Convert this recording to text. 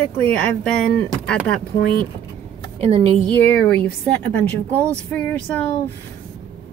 Basically, I've been at that point in the new year where you've set a bunch of goals for yourself.